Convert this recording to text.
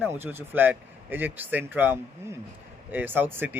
না, উঁচু উঁচু ফ্ল্যাট, এই যে Centrum, south city.